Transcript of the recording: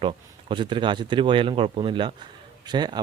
കേട്ടോ. കുറച്ച് ഇത്തിരി കാശ് ഇത്തിരി പോയാലും കുഴപ്പമൊന്നുമില്ല. പക്ഷേ.